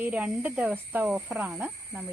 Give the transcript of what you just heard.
ഈ 2 ദിവസത്തെ ഓഫറാണ് നമ്മൾ.